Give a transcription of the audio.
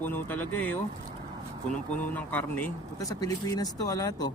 Puno talaga eh, oh. Punong-puno ng karne. Puta, sa Pilipinas to, ala to.